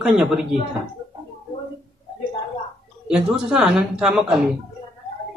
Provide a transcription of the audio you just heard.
Kan ya burge ta. Yanzu wata tana nan ta maƙale.